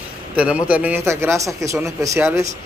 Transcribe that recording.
Tenemos también estas grasas que son especiales.